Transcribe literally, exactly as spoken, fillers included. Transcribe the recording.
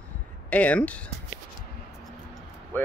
And